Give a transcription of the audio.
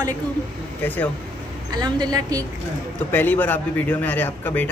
वालेकुम। कैसे हो? अल्हम्दुलिल्लाह ठीक। तो पहली बार आप भी वीडियो में आ रहे हैं, आपका बेटा।